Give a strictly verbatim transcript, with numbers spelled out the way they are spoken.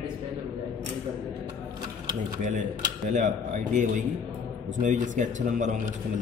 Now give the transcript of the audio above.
नहीं, पहले पहले I T I होगी, उसमें भी जिसके अच्छे नंबर होंगे उसको मिल।